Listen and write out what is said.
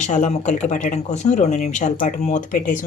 మసాలా ముక్కలకి పట్టడం కోసం 2 నిమిషాల పాటు మూత పెట్టేసి.